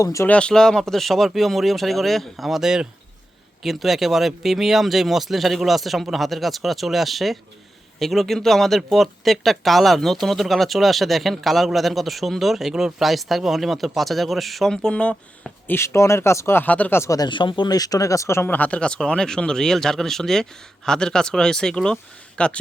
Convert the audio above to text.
চলে আসলাম আপনাদের সবার প্রিয় মরিয়ম শাড়ি করে। আমাদের কিন্তু একেবারে প্রিমিয়াম যে মসলিন শাড়িগুলো আছে, সম্পূর্ণ হাতের কাজ করা চলে আসছে। এগুলো কিন্তু আমাদের প্রত্যেকটা কালার নতুন নতুন কালার চলে আসছে। দেখেন কালারগুলো, দেখেন কত সুন্দর। এগুলোর প্রাইস থাকবে অনলি মাত্র 5000 করে। সম্পূর্ণ স্টোনের কাজ করা, হাতের কাজ করা। দেখেন সম্পূর্ণ স্টোনের কাজ করা, সম্পূর্ণ হাতের কাজ করা, অনেক সুন্দর। রিয়েল ঝাড়খান্ড স্টোন দিয়ে হাতের কাজ করা হয়েছে এগুলো কাজ।